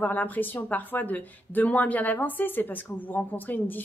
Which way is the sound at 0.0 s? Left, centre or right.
Left.